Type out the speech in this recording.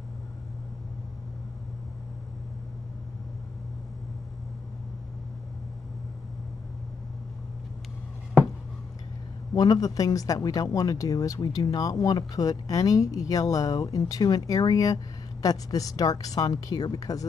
One of the things that we don't want to do is we do not want to put any yellow into an area that's this dark Sanquir, because